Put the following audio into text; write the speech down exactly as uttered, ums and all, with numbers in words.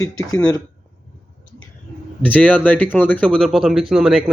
Tick চিহ্নের যে অধ্যায় টিক চিহ্ন দেখছে ওদের প্রথম টিক চিহ্ন মানে এক।